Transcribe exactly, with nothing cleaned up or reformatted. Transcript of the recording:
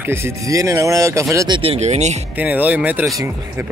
Que si tienen alguna vez a Cafayate tienen que venir. Tiene dos metros de